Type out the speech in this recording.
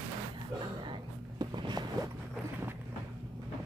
Oh god, oh god.